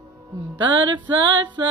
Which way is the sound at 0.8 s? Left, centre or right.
Right.